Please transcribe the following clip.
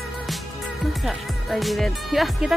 Masa lagi lihat? Ya, kita.